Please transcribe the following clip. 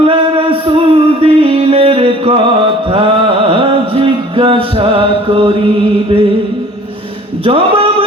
রাসূল দ্বীনের কথা জিজ্ঞাসা করিবে, জবাব।